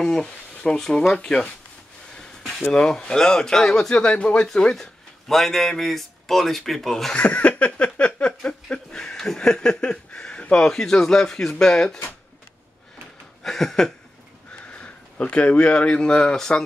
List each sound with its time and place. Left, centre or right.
0.0 s speech: centre
2.7 s speech: centre
7.2 s a sound: left
11.6 s speech: centre
13.4 s a sound: centre
14.5 s speech: centre